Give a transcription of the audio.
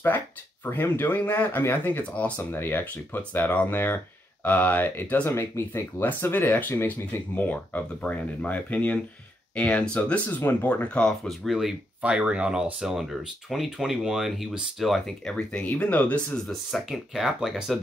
Respect for him doing that. I mean, I think it's awesome that he actually puts that on there. It doesn't make me think less of it. It actually makes me think more of the brand, in my opinion. And so this is when Bortnikoff was really firing on all cylinders. 2021, he was still, I think, everything, even though this is the second cap, like I said,